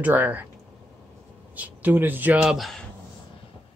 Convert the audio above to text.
Dryer. It's doing its job.